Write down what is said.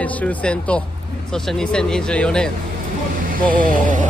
終戦と、そして2024年、もう。